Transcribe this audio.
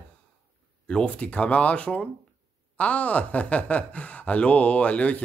Läuft die Kamera schon? Ah, hallo, hallöchen.